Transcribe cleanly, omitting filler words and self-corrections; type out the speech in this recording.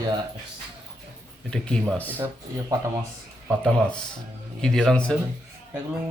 এটা কি মাছ? এটা পাটা মাছ। পাতা মাছ। কি দিয়ে রাঁধছেন? এগুলো।